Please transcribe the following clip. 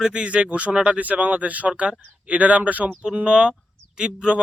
যে ঘোষণাটা দিচ্ছে বাংলাদেশ সরকার, এটার আমরা সম্পূর্ণ তীব্র।